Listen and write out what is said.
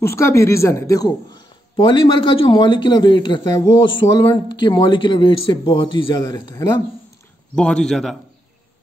उसका भी रीज़न है। देखो पॉलीमर का जो मॉलिक्यूलर वेट रहता है वो सॉल्वेंट के मॉलिक्यूलर वेट से बहुत ही ज़्यादा रहता है ना, बहुत ही ज़्यादा।